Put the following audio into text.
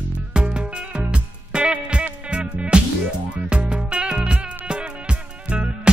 (no speech)